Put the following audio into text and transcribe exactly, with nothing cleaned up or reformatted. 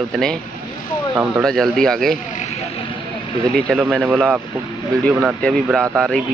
उतने हम थोड़ा जल्दी आ गए, इसलिए चलो मैंने बोला आपको वीडियो बनाते हैं। अभी बारात आ रही।